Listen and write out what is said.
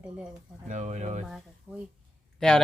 เรื่อยๆ โดย โทรมาก็คุย แล้ว